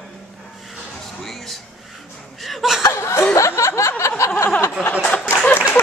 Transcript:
Squeeze.